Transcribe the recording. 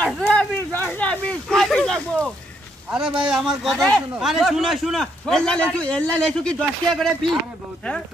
10 টাকা পিস, 10 টাকা পিস, কয় পিস লাগবো? আরে ভাই, আমার কথা শোনো। আরে শুনো শুনো, এল্লা লেচু কি 10 টাকা করে পিস? হ্যাঁ।